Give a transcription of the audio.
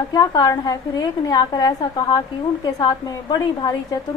क्या कारण है? फिर एक ने आकर ऐसा कहा कि उनके साथ में बड़ी भारी चतुर।